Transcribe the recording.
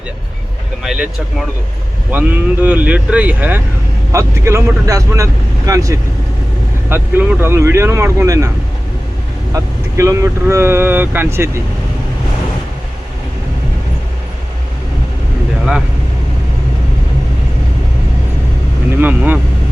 ಇದು mileage check ಮಾಡೋದು. 1 ಲೀಟ್ರಿಗೆ 10 ಕಿಲೋಮೀಟ್ರ್ ಡ್ಯಾಶ್ಬೋರ್ಡ್ ಕಾಣಿಸೈತಿ. 10 ಕಿಲೋಮೀಟ್ರ್. ಅದನ್ನ ವೀಡಿಯೋನೂ ಮಾಡ್ಕೊಂಡೆ ನಾನು. 10 ಕಿಲೋಮೀಟ್ರ್ ಕಾಣಿಸೈತಿ. ಇದೆಲ್ಲ ಮಿನಿಮಮ್ಮು.